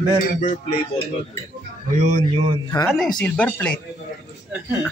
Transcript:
Silver play button. O yun, yun. Ha? Ano yung silver plate?